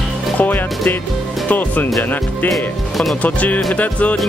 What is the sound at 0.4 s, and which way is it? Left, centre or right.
Speech, left.